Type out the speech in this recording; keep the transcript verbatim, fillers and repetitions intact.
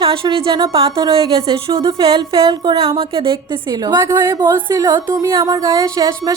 শাশুড়ি যেন পাথর হয়ে গেছে, শুধু ফেল ফেল করে আমাকে দেখতেছিল। অবাক হয়ে বলছিল, তুমি আমার গায়ে শেষমেশ।